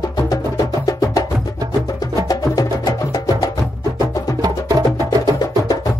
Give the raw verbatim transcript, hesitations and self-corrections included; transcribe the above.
(no speech)